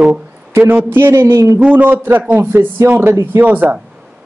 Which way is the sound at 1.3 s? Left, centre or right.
Right.